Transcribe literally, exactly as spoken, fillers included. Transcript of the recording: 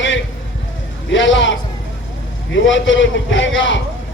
ఇలా యువతులు ముఖ్యంగా.